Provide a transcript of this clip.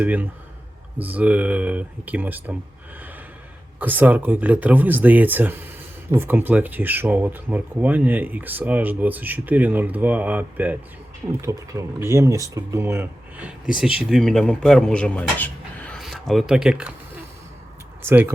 Він з якимось там косаркою для трави, здається. Ну, в комплекті йшов от маркування XH2402A5. Ну, тобто ємність тут, думаю, тисячі 2 мА, може, менше. Але так як цей